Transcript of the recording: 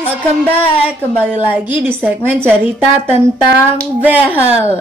Welcome back, kembali lagi di segmen cerita tentang behel.